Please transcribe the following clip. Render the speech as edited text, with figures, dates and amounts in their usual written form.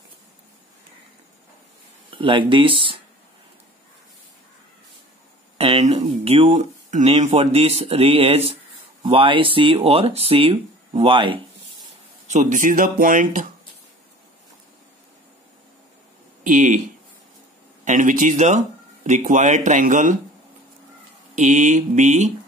Like this, and give name for this ray as YC or CY. So this is the point A, and which is the required triangle ABC.